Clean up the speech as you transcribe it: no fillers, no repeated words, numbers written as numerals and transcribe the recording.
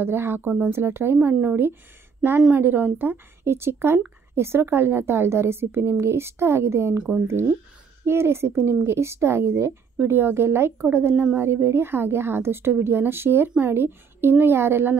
ಆದರೆ ಹಾಕ್ಕೊಂಡು ಒಂದ್ಸಲ ಟ್ರೈ ಮಾಡಿ ನೋಡಿ. ನಾನು ಮಾಡಿರೋವಂಥ ಈ ಚಿಕನ್ ಹೆಸರು ಕಾಳಿನ ತಾಳ್ದ ರೆಸಿಪಿ ನಿಮಗೆ ಇಷ್ಟ ಆಗಿದೆ ಅಂದ್ಕೊತೀನಿ. ಈ ರೆಸಿಪಿ ನಿಮಗೆ ಇಷ್ಟ ಆಗಿದೆ ವಿಡಿಯೋಗೆ ಲೈಕ್ ಕೊಡೋದನ್ನು ಮರಿಬೇಡಿ. ಹಾಗೆ ಆದಷ್ಟು ವಿಡಿಯೋನ ಶೇರ್ ಮಾಡಿ. ಇನ್ನು ಯಾರೆಲ್ಲ